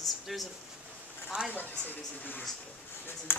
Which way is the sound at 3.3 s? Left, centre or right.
Left.